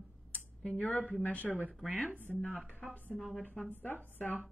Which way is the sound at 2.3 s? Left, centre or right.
Centre.